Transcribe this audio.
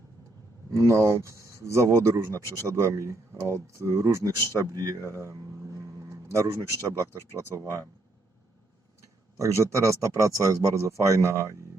No, zawody różne przeszedłem i od różnych szczebli, na różnych szczeblach też pracowałem. Także teraz ta praca jest bardzo fajna i